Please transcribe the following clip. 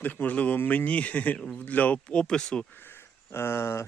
Можливо, мені для опису.